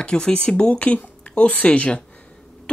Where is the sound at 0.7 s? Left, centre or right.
Left.